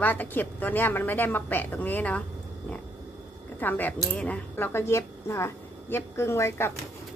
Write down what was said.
ว่าตะเข็บตัวเนี้ยมันไม่ได้มาแปะตรงนี้เนาะเนี่ย ก็ทำแบบนี้นะเราก็เย็บนะคะ เย็บกึ่งไว้กับ